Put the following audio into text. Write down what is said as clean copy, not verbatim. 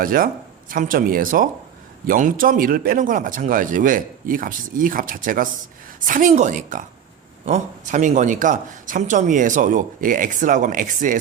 3.2에서 0.1을 빼는 거랑 마찬가지지. 왜? 이 값 자체가 3인 거니까. 어? 3인 거니까 3.2에서 요, 얘 x라고 하면 x에서.